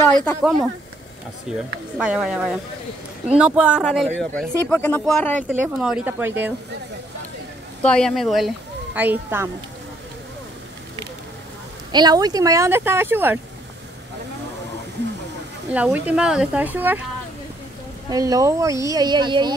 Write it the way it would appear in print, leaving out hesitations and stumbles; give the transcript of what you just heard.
Ahorita, ¿cómo? Así, ¿eh? Vaya, vaya, vaya. No puedo agarrar el... Sí, porque no puedo agarrar el teléfono ahorita por el dedo. Todavía me duele. Ahí estamos. En la última, ¿ya dónde estaba Sugar? En la última, ¿dónde estaba Sugar? El logo, ahí, ahí, ahí, ahí.